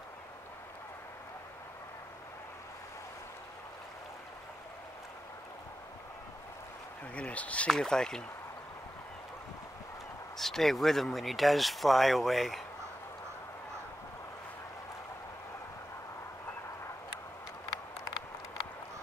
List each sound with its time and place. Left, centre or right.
7.2 s speech: centre
10.3 s speech: centre